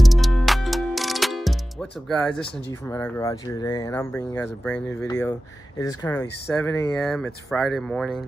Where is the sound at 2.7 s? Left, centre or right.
Centre.